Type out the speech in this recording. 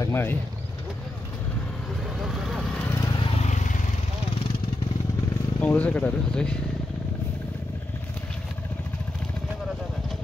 है आउँदैछ केटाहरू अझै।